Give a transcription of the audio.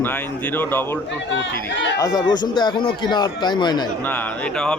902223। আচ্ছা, রসুন তো এখনো কেনার টাইম হয় নাই। না, এটা হবে।